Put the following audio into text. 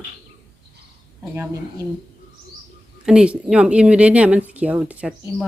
ถ้ายอมอิ่มอิ่ม อันนี้ยอมอิ่มอยู่เด้เนี่ยมันเขียวชัด อิ่มบ่